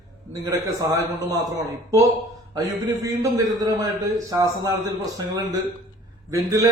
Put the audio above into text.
നിങ്ങളുടെയൊക്കെ സഹായം കൊണ്ട് മാത്രമാണ്. ഇപ്പോ അയ്യൂബിന് വീണ്ടും നിരന്തരമായിട്ട് ശ്വാസനാളത്തിൽ പ്രശ്നങ്ങളുണ്ട്.